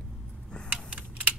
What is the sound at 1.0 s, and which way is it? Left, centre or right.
Typing, right.